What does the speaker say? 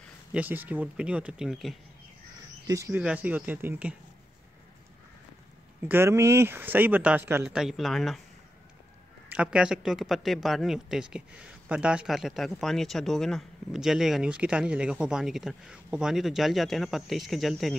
जैसे इसकी वुड पे नहीं होते तिनके, तो इसके भी वैसे ही होते हैं तिनके। गर्मी सही बर्दाश्त कर लेता है ये प्लांट ना, आप कह सकते हो कि पत्ते बाहर नहीं होते इसके, बर्दाश्त कर लेता है। अगर पानी अच्छा दोगे ना जलेगा नहीं, उसकी तरह नहीं जलेगा खुबानी की तरह। खुबानी तो जल जाते हैं ना पत्ते, इसके जलते नहीं।